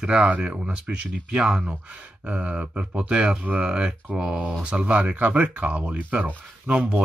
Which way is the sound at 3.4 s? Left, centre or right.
Right.